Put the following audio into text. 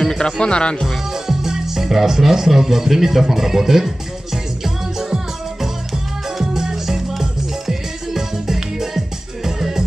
Микрофон оранжевый. Раз, раз, раз, два, три, микрофон работает.